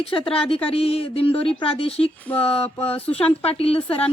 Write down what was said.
क्षेत्र अधिकारी दिंडोरी प्रादेशिक सुशांत पाटील सरांनी.